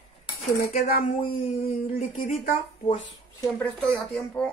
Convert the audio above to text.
Si me queda muy liquidita, pues siempre estoy a tiempo.